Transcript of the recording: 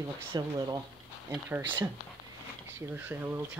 Looks so little in person. She looks like a little